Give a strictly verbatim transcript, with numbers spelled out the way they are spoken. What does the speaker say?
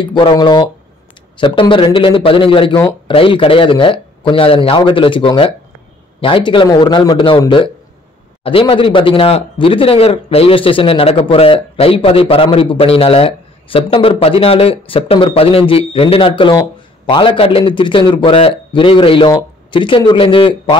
போகிறவங்களும் September ரெண்டுலேருந்து பதினஞ்சு வரைக்கும் ரயில் கிடையாதுங்க. கொஞ்சம் அதை ஞாபகத்தில் வச்சுக்கோங்க. ஞாயிற்றுக்கிழமை ஒரு நாள் மட்டும்தான் உண்டு. அதே மாதிரி பார்த்தீங்கன்னா விருதுநகர் ரயில்வே ஸ்டேஷனில் நடக்க போகிற ரயில் பாதை பராமரிப்பு பணியினால் செப்டம்பர் பதினாலு, செப்டம்பர் பதினஞ்சு ரெண்டு நாட்களும் பாலக்காட்லேருந்து திருச்செந்தூர் போகிற விரைவு ரயிலும், திருச்செந்தூர்லேருந்து பா.